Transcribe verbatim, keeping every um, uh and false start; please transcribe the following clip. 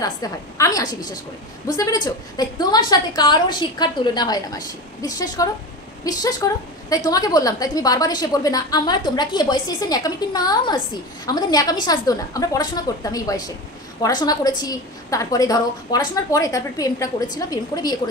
আসতে হয়, আমি আসি বিশ্বাস করে, বুঝতে পেরেছো? তাই তোমার সাথে কারোর শিক্ষার তুলনা হয় না মাসি, বিশ্বাস করো, বিশ্বাস করো। তাই তোমাকে বললাম, তাই তুমি বারবার এসে বলবে না আমার তোমরা কি এ বয়সে এসে ন্যাকামি কি? না মাসি, আমাদের ন্যাকামি সাজতো না, আমরা পড়াশোনা করতাম এই বয়সে, পড়াশোনা করেছি, তারপরে ধরো পড়াশোনার পরে তারপর প্রেমটা করেছিলাম, প্রেম করে বিয়ে করে।